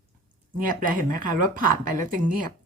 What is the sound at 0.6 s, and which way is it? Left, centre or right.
Speech, right.